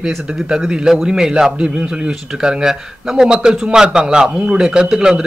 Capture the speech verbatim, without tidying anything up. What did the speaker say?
பேசுறதுக்கு தகுதி இல்லை, உரிமை இல்லை அப்படி இப்படின்னு சொல்லி யோசிச்சுட்டு இருக்காருங்க. நம்ம மக்கள் சும்மா இருப்பாங்களா? உங்களுடைய கருத்துக்களை வந்துட்டு.